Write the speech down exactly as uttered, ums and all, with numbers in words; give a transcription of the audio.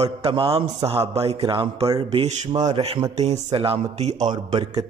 और तमाम सहाबा इकराम पर बेशुमार रहमतें, सलामती और बरकत।